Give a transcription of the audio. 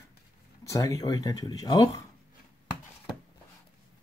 Zeige ich euch natürlich auch.